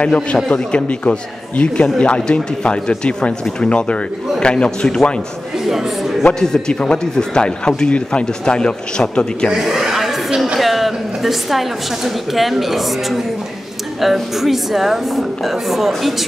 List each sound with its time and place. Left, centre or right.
0.0 s speech: left
5.7 s speech: centre
6.7 s speech: centre
9.5 s a man's voice: centre